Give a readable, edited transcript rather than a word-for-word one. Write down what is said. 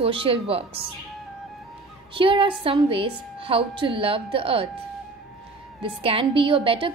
Social works. Here are some ways how to love the earth. This can be your better.